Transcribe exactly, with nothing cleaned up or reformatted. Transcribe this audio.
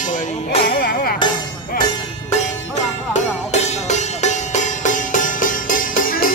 好啊好啊好啊。好啊好啊好啊。